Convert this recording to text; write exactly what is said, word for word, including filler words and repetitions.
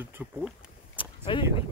Zu Boot? Weiß ich nicht.